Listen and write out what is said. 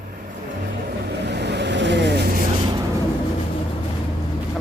นี่